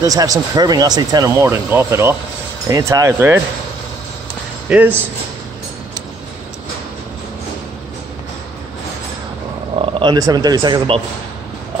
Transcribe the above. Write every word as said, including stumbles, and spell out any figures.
Does have some curbing. I'll say ten or more to engulf it all. The entire thread is uh, under seven thirty seconds, about.